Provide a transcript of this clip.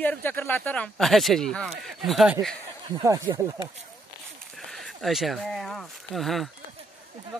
अरब चक्कर लाता रहा। अच्छा जी। हाँ। माशाअल्लाह। अच्छा। हाँ। हाँ। इस।